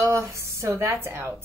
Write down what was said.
So that's out.